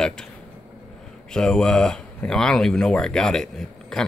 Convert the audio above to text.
So, you know, I don't even know where I got it. It kind